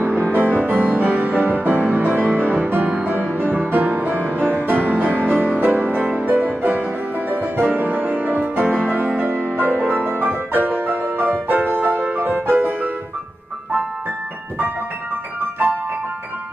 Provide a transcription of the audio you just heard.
(no speech)